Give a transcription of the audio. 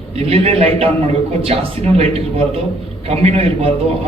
ಇಲ್ಲಿಲ್ಲೇ light on ಮಾಡಬೇಕು, ಜಾಸ್ತಿನೂ light ಇರಬಾರ್ದು, ಕಮ್ಮಿನೂ ಇರಬಾರ್ದು.